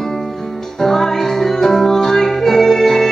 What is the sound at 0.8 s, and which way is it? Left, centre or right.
Music, centre.